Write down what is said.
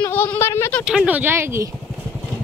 नवंबर में तो ठंड हो जाएगी।